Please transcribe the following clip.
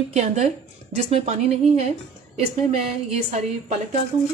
के अंदर जिसमें पानी नहीं है, इसमें मैं ये सारी पालक डाल दूंगी।